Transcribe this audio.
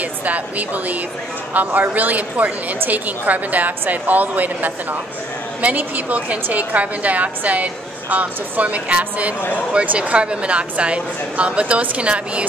That we believe are really important in taking carbon dioxide all the way to methanol. Many people can take carbon dioxide to formic acid or to carbon monoxide, but those cannot be used.